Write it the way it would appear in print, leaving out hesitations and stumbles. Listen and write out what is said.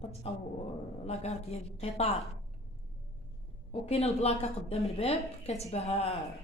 أو la gare ديال القطار، وكاينه البلاكه قدام الباب كاتباها.